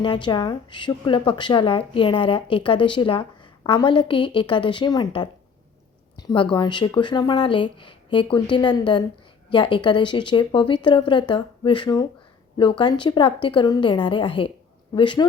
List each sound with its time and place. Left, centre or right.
0.0 s speech: centre